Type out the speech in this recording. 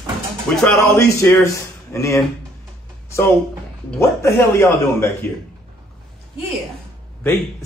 We tried all these chairs, and then, so what the hell are y'all doing back here? Yeah. They.